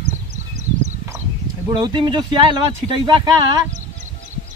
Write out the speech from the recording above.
बुढ़ौती में जो सियाल बा छिटैबा का?